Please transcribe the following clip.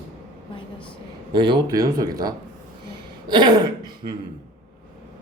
마이너스. 예, 이것도 연속이다.